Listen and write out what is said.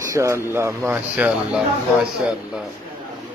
माशाअल्लाह माशाअल्लाह माशाअल्लाह।